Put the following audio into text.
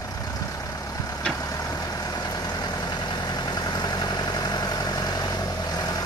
(no speech)